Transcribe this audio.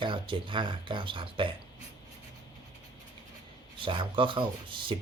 975 938 3 ก็เข้า